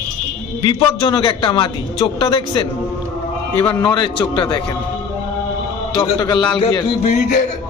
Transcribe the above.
বিপজ্জনক একটা মাদি, চোখটা দেখছেন? এবার নরের চোখটা দেখেন, টকটকে লাল গিয়ার। 2 মিনিটের।